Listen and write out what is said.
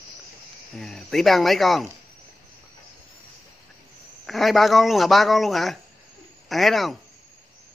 À, tí ăn mấy con? Hai ba con luôn hả? Ba con luôn hả? Ăn hết không?